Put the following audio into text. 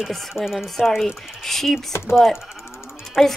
Take a swim. I'm sorry, sheeps, but I just